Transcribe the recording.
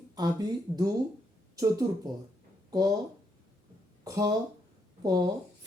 আবি দু চতুর্পর ক খ প।